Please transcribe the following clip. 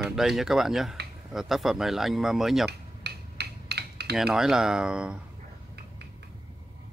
Đây nhé các bạn nhé, tác phẩm này là anh mới nhập. Nghe nói là.